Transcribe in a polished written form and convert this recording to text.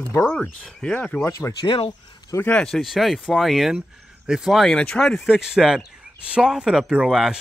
Birds. Yeah, if you're watching my channel. So look at that. See how they fly in? They fly in. I tried to fix that soffit up there last